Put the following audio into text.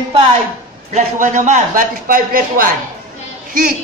5 plus 1 naman. What is 5 plus 1? 6.